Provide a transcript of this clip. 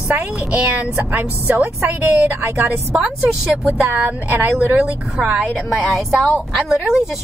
And I'm so excited. I got a sponsorship with them and I literally cried my eyes out. I'm literally just